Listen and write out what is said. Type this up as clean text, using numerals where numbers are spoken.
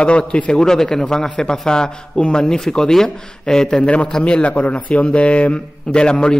Estoy seguro de que nos van a hacer pasar un magnífico día. Tendremos también la coronación de las Molineras.